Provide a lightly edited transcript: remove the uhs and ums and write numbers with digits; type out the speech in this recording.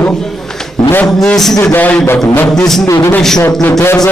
Nakliyesi de dahil, bakın nakliyesini de ödemek şartıyla.